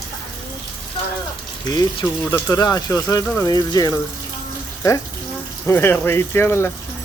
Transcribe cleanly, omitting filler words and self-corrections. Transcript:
ഈ ചൂടത്തൊരു ആശ്വാസമായിട്ടാണ് നീ ഇത് ചെയ്യണത്. വെറൈറ്റി ആണല്ലോ.